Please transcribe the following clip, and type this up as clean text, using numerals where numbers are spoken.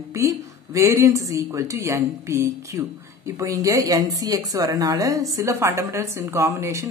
Np, variance is equal to NPQ. இப்போ இங்க NCX வரனால சில fundamentals in combination.